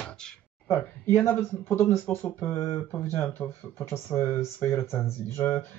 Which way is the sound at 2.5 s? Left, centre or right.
Left.